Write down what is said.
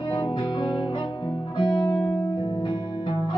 (no speech)